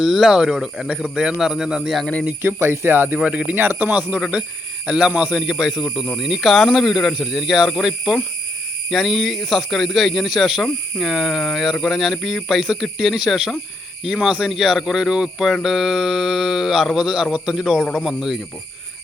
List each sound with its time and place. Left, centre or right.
0.0 s a man's voice: centre
1.4 s speech: centre
2.6 s speech: right
3.2 s a man's voice: right
3.5 s speech: right
4.2 s a man's voice: right; by 18.3 s centre